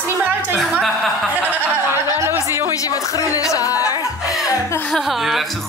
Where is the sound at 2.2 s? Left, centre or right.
Right.